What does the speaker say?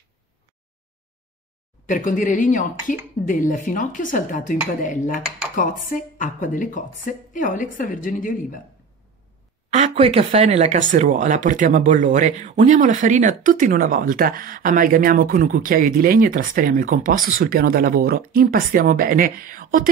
Per condire gli gnocchi, del finocchio saltato in padella, cozze, acqua delle cozze e olio extravergine di oliva. Acqua e caffè nella casseruola, portiamo a bollore, uniamo la farina tutti in una volta, amalgamiamo con un cucchiaio di legno e trasferiamo il composto sul piano da lavoro, impastiamo bene.